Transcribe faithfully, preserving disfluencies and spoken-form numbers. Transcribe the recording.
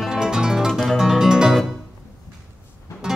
(no speech)